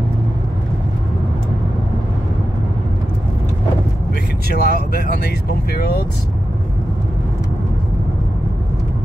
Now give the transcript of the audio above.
We can chill out a bit on these bumpy roads.